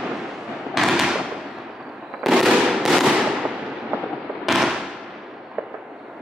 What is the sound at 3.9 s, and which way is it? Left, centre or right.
Fireworks, right.